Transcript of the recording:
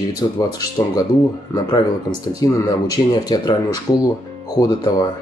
1926 году направила Константина на обучение в театральную школу Ходотова.